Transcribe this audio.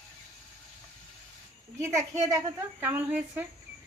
গীতা, খেয়ে দেখো তো কেমন হয়েছে।